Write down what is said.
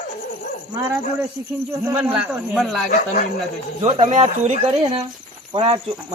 મારા જોડે શીખીને જો તો માનતો નહીં. મન લાગે તમે એમના જોઈ. જો તમે આ ચોરી કરી ને, પણ આ.